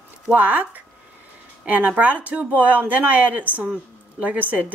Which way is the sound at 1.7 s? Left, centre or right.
Right.